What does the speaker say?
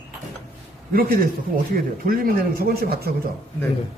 이렇게 됐어. 그럼 어떻게 돼요? 돌리면 되는 거 저번 주에 봤죠, 그죠? 네.